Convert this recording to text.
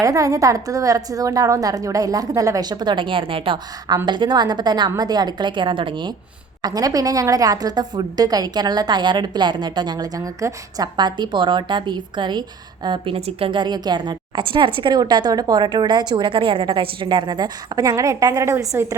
മഴ നനഞ്ഞ് തണുത്തത് വിറച്ചത് കൊണ്ടാണോ എന്ന് അറിഞ്ഞൂടാ, എല്ലാവർക്കും നല്ല വിശപ്പ് തുടങ്ങിയായിരുന്നു കേട്ടോ. അമ്പലത്തിൽ നിന്ന് വന്നപ്പോൾ തന്നെ അമ്മ ദേ അടുക്കളയിൽ കയറാൻ തുടങ്ങി. അങ്ങനെ പിന്നെ ഞങ്ങൾ രാത്രിയിലത്തെ ഫുഡ് കഴിക്കാനുള്ള തയ്യാറെടുപ്പിലായിരുന്നു കേട്ടോ. ഞങ്ങൾക്ക് ചപ്പാത്തി, പൊറോട്ട, ബീഫ് കറി, പിന്നെ ചിക്കൻ കറിയൊക്കെ ആയിരുന്നു. അച്ഛൻ ഇറച്ചിക്കറി കൂട്ടാത്തതുകൊണ്ട് പൊറോട്ടയുടെ ചൂരക്കറിയായിരുന്നു കേട്ടോ കഴിച്ചിട്ടുണ്ടായിരുന്നത്. അപ്പോൾ ഞങ്ങളുടെ എട്ടാങ്കരയുടെ ഉത്സവം ഇത്ര.